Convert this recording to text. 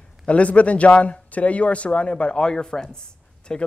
Elizabeth and John, today you are surrounded by all your friends. Take a